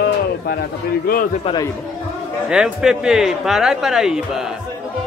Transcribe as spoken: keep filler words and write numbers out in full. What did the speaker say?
Ô, Pará tá perigoso, hein, Paraíba? É o P P, Pará e Paraíba.